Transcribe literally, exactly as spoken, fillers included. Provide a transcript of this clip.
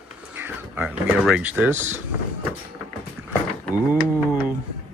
All right, let me arrange this. Ooh.